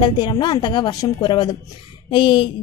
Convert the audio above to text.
తీరంలో అంతగా వర్షం కురవదు. ఈ